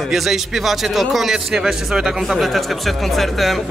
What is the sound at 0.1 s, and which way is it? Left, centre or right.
A man's voice, centre.